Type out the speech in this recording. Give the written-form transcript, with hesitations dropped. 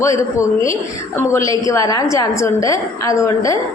ഇത് പൊങ്ങി മുകളിലേക്ക് വരാൻ ചാൻസ് ഉണ്ട്. അതുകൊണ്ട്